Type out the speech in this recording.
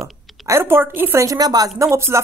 Aeroporto em frente à minha base. Não vou precisar